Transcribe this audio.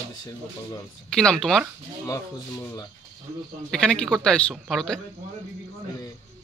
বাংলাদেশের গোপালগঞ্জ। কি নাম তোমার? মাহফুজ মোল্লা। এখানে কি করতে আইছো ভারতে? মানে।